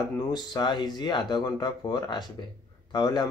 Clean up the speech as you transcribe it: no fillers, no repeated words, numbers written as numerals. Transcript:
নুস সা হিজি আধা ঘন্টা পর আসবে। তাহলে।